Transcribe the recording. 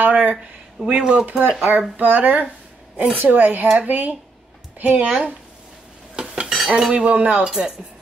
Powder. We will put our butter into a heavy pan and we will melt it.